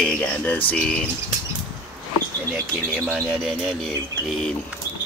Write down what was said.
On the scene. Then you kill him and then you live clean.